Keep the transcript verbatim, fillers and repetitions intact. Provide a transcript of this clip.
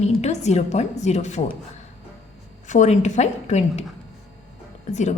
Into zero point zero four four into five twenty zero.